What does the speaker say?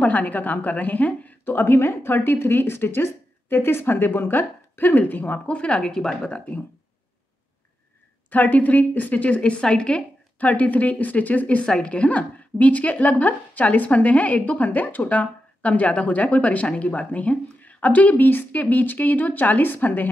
बढ़ाने का काम कर रहे हैं। तो अभी मैं 33 स्टिचेस, 33 फंदे बुनकर फिर मिलती हूँ आपको, फिर आगे की बात बताती हूँ। 33 स्टिचेस इस साइड के, 33 स्टिचेस इस साइड के, है ना। बीच के लगभग 40 फंदे हैं, एक दो फंदे छोटा कम ज़्यादा हो जाए कोई परेशानी की बात नहीं है। अब जो ये बीच के ये जो 40 फंदे हैं।